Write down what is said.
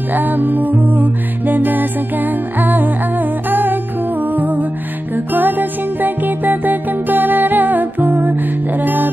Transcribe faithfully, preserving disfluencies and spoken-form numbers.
Tamu dan rasakan aku kekuatan cinta kita takkan pernah rapuh.